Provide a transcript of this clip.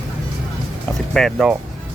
เอา18 ดอก